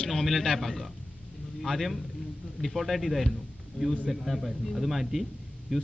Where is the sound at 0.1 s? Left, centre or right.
Centre.